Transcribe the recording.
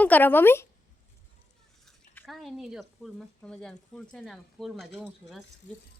શું કરો મમ્મી? કાંઈ નહીં, જો ફૂલ મસ્ત મજાનું ફૂલ છે ને, આમ ફૂલમાં જોઉં છું રસ જો.